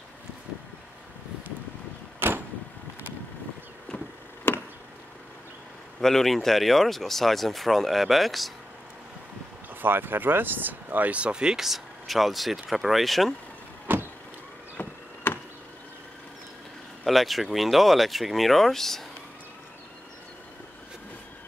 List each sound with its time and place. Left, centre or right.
2.1 s vehicle: right
4.5 s chop: left
5.9 s speech: centre
9.8 s speech: right; by 13.3 s centre
13.9 s vehicle: right
14.8 s power windows: left
15.3 s a sound: left
17.0 s speech: centre